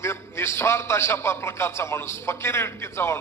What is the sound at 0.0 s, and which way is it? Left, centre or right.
A man's voice, left.